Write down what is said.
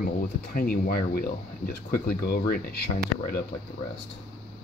With a tiny wire wheel and just quickly go over it, and it shines it right up like the rest.